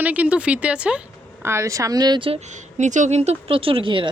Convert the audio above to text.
কিন্তু ফিতে আছে, আর সামনে রয়েছে, নিচেও কিন্তু প্রচুর ঘের আছে।